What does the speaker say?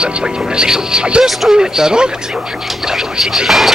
Bist du verrückt?